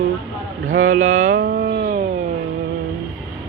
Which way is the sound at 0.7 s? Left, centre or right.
Right.